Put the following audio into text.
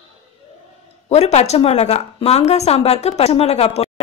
ஒரு பச்சை மிளகா, மாங்காய் சாம்பாருக்கு பச்சை மிளகா போட்டு.